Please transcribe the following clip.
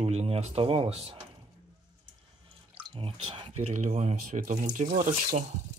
Не оставалось. Вот, переливаем все это в мультиварочку.